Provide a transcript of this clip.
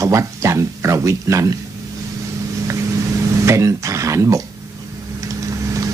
วัชจันทร์ประวิตรนั้น เป็นทหารบก